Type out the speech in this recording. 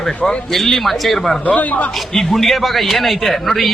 ಎಲ್ಲಿ ಮಚ್ಚೆ ಇರಬಾರ್ದು. ಈ ಗುಂಡಿಗೆ ಭಾಗ ಏನೈತೆ ನೋಡ್ರಿ.